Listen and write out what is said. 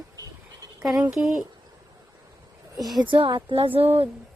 कारण की हे जो आतला जो.